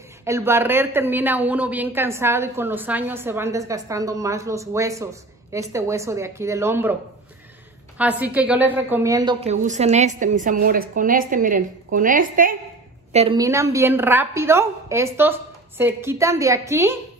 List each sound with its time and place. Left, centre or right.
0.2 s a woman's voice: centre
8.0 s a woman's voice: centre